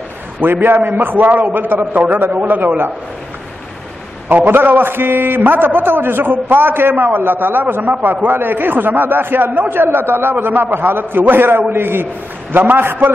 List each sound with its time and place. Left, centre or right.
0.4 s a man's voice: right
4.5 s a man's voice: right